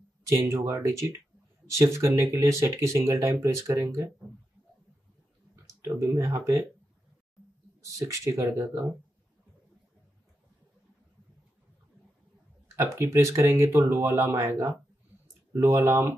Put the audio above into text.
Change होगा digit. Shift करने के लिए सेट की single time press करेंगे। तो अभी मैं यहाँ पे 60 कर देता हूँ। अब की प्रेस करेंगे तो लो अलार्म आएगा। लो अलार्म।